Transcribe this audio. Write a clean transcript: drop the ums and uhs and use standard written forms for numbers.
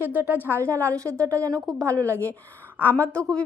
সেদ্ধটা, ঝাল ঝাল আলু সেদ্ধটা যেন খুব ভালো লাগে। আমার তো খুবই।